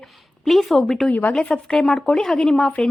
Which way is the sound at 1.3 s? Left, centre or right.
Centre.